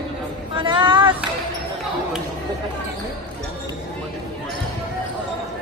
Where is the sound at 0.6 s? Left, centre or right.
Centre.